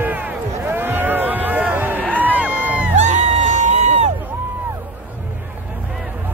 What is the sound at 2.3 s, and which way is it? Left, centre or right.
Music, right.